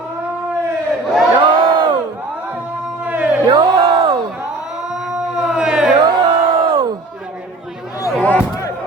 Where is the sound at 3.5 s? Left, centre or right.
Right.